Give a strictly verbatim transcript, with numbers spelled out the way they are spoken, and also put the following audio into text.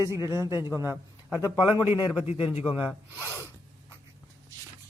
பேசிக் details தெரிஞ்சுக்கோங்க. அடுத்து பழங்குடியினர் பற்றி தெரிஞ்சுக்கோங்க.